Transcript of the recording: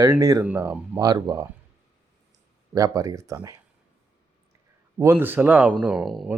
ಎಳ್ನೀರನ್ನು ಮಾರುವ ವ್ಯಾಪಾರಿ ಇರ್ತಾನೆ. ಒಂದು ಸಲ ಅವನು.